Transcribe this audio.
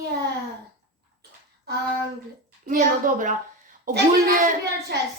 Nie. Anglia. Nie no dobra. W takim Ogólnie razie biorę Chelsea.